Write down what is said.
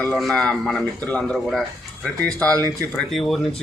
ఉన్న మన మిత్రులందరూ కూడా ప్రతి స్టాల్ నుంచి ప్రతి ఊరు నుంచి.